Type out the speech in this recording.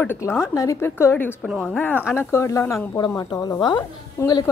போட்டுக்கலாம். நிறைய பேர் கர்ட் யூஸ் பண்ணுவாங்க. ஆனால் கர்ட்லாம் நாங்கள் போட மாட்டோம் அவ்வளோவா. உங்களுக்கு.